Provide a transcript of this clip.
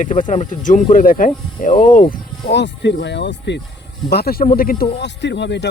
দেখতে পাচ্ছেন, আমরা একটু জুম করে দেখাই। ও অস্থির ভাই, অস্থির। বাতাসের মধ্যে কিন্তু অস্থিরভাবে এটা।